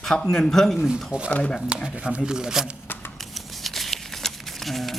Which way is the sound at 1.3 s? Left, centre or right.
Left.